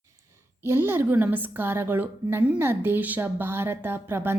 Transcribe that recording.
ಎಲ್ಲರಿಗೂ ನಮಸ್ಕಾರಗಳು. ನನ್ನ ದೇಶ ಭಾರತ ಪ್ರಬಂಧ.